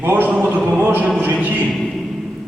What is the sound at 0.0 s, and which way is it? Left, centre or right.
Speech, right.